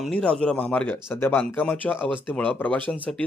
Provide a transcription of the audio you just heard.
धामणी राजुरा महामार्ग सध्या बांधकामाच्या अवस्थेमुळे प्रवाशांसाठी.